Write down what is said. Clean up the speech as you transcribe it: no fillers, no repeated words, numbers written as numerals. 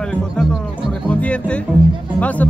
El contrato correspondiente. Más.